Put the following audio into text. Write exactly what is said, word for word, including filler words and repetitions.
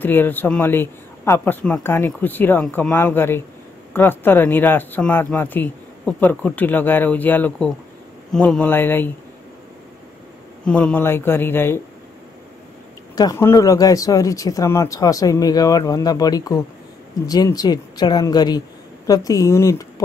मन्त्रीहरूसम्मले आपसमा कानेखुसी र अङ्कमाल गरे। ग्रस्त र निराश समाजमाथि उपरखुट्टी लगाएर उज्यालोको मोलमलाईलाई मोलमलाई गरिरहे। काठमाडौँ लगायत सहरी क्षेत्रमा छ सय मेगावाटभन्दा बढीको जेनसेट जडान गरी प्रति युनिट।